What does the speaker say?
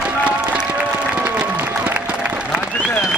Dankeschön.